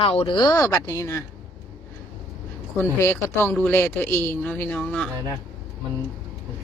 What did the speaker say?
าเด้อบัดนี้นะ คนแพ้ก็ต้องดูแลตัวเองเนาะพี่น้องเนาะ อะไรนะ มัน